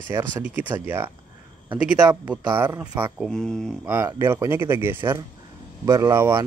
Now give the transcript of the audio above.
Geser sedikit saja. Nanti kita putar vakum delconya, kita geser berlawanan.